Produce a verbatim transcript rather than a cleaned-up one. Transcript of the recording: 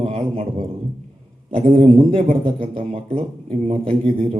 ಹಾಳು ಮಾಡಬಾರ್ದು. ಯಾಕಂದರೆ ಮುಂದೆ ಬರ್ತಕ್ಕಂಥ ಮಕ್ಕಳು ನಿಮ್ಮ ತಂಗಿದಿರು.